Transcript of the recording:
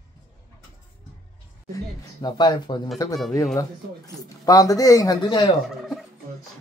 ꯅꯄꯥꯏ ꯐꯣꯟꯁꯦ ꯃꯁꯛ ꯐꯖꯕ꯭ꯔꯥ ꯌꯦꯡꯉꯨ ꯂꯥꯎ꯫ ꯄꯥꯝꯗꯗꯤ ꯌꯦꯡꯍꯟꯗꯣꯏꯅꯦ ꯍꯥꯏꯌꯣ꯫